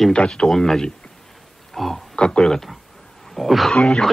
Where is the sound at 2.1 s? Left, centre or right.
Left.